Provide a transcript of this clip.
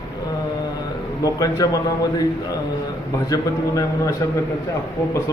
लोकांच्या मनामध्ये भाजपत येऊ नये म्हणून अशा प्रकारच्या अफवा पसरवल्या.